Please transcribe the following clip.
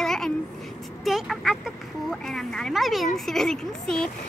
And today I'm at the pool and I'm not in my bathing suit, as you can see.